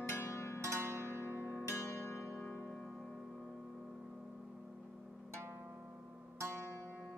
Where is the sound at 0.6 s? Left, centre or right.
Right.